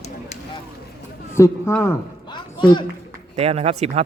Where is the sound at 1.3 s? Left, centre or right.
Centre.